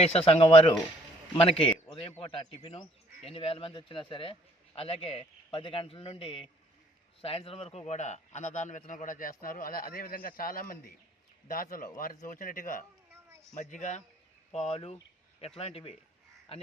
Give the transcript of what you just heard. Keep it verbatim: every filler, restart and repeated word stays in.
వైశ్య సంఘం వారు మనకి ఉదయం పూట టిఫిను ఎన్ని వేల మంది వచ్చినా సరే, అలాగే పది గంటల నుండి సాయంత్రం వరకు కూడా అన్నదాన వితరణ కూడా చేస్తున్నారు. అదే అదేవిధంగా చాలామంది దాతలు వారికి తోచినట్టుగా మజ్జిగ, పాలు ఇట్లాంటివి.